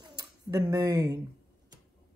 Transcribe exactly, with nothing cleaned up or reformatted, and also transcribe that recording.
The moon.